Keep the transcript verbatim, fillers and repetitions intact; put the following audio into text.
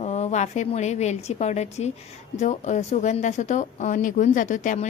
वाफेमुळे वेलची पावडरची जो सुगंध असतो तो निघून जातो, त्यामुळे.